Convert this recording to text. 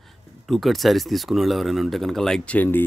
2 cut saris తీసుకున్న వాళ్ళు ఎవరైనా ఉంటే కనుక లైక్ చేయండి.